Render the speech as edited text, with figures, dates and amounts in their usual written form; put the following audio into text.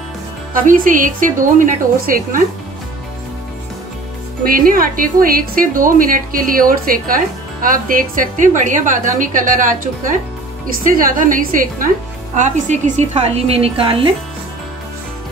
अभी इसे 1 से 2 मिनट और सेकना है। मैंने आटे को 1 से 2 मिनट के लिए और सेका है। आप देख सकते हैं बढ़िया बादामी कलर आ चुका है। इससे ज़्यादा नहीं सेकना है। आप इसे किसी थाली में निकाल लें।